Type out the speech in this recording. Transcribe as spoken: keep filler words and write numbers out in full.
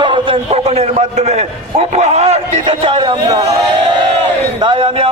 হোসেন খোকনের মাধ্যমে উপহার দিতে চাই আমরা। তাই আমি।